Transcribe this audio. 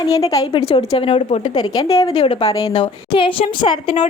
അനിയന്റെ കൈ പിടിച്ചോടിച്ചവനോട് പൊട്ടിത്തെറിക്കാൻ രേവതിയോട് പറയുന്നു. ശേഷം ശരത്തിനോട്